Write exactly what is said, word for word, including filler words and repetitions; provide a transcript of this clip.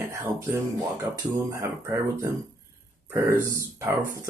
Help them, walk up to them, have a prayer with them. Prayer is a powerful thing.